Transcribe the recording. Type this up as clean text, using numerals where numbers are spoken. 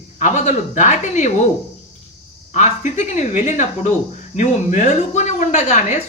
అవధులు దాటి నీవు ఆ స్థితికి నీవు వెళ్ళినప్పుడు నువ్వు మేలుకొని ఉండగానే.